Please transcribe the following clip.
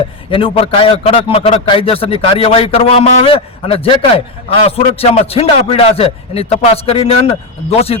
એની ઉપર કડકમાં કડક કાયદેસરની કાર્યવાહી કરવામાં આવે અને જે કાંઈ આ સુરક્ષામાં છીંડા પીડા છે એની તપાસ કરીને દોષિત.